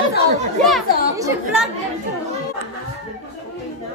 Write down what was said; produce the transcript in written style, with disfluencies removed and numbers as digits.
Yeah, you should vlog them too.